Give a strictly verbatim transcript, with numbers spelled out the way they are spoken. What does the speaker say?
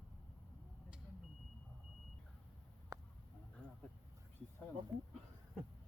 아, 아까 비슷하게.